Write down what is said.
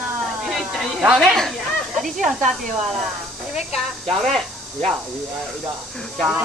小妹，啊，你这样扎著啊啦？你欲加？小妹，不要，一个小。